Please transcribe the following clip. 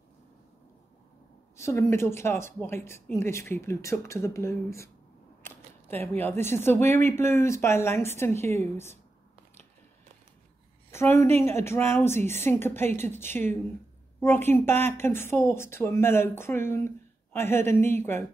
Sort of middle-class white English people who took to the blues. There we are. This is The Weary Blues by Langston Hughes. Droning a drowsy, syncopated tune, rocking back and forth to a mellow croon, I heard a Negro.